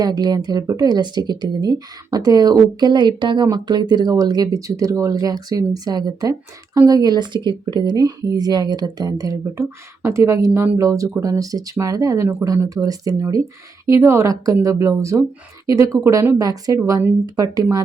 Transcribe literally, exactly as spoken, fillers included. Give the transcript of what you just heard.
ಆಗಲಿ ಅಂತ ಹೇಳ್ಬಿಟ್ಟು ಎಲಾಸ್ಟಿಕ್ ಇಟ್ಟಿದ್ದೀನಿ. ಮತ್ತು ಹುಕ್ಕೆಲ್ಲ ಇಟ್ಟಾಗ ಮಕ್ಕಳಿಗೆ ತಿರ್ಗಾ ಹೊಲಿಗೆ ಬಿಚ್ಚು, ತಿರ್ಗಾ ಹೊಲಿಗೆ ಹಾಕ್ಸು, ಹಿಂಸೆ ಆಗುತ್ತೆ. ಹಾಗಾಗಿ ಎಲಾಸ್ಟಿಕ್ ಇಟ್ಬಿಟ್ಟಿದ್ದೀನಿ, ಈಸಿಯಾಗಿರುತ್ತೆ ಅಂತ ಹೇಳ್ಬಿಟ್ಟು. ಮತ್ತು ಇವಾಗ ಇನ್ನೊಂದು ಬ್ಲೌಸು ಕೂಡ ಸ್ಟಿಚ್ ಮಾಡಿದೆ, ಅದನ್ನು ಕೂಡ ತೋರಿಸ್ತೀನಿ ನೋಡಿ. ಇದು ಅವ್ರ ಅಕ್ಕಂದು ಬ್ಲೌಸು. ಇದಕ್ಕೂ ಕೂಡ ಬ್ಯಾಕ್ ಸೈಡ್ ಒಂದು ಪಟ್ಟಿ ಮಾತ್ರ.